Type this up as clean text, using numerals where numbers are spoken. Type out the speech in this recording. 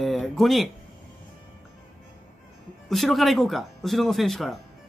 5人。後ろから行こうか。後ろの選手から。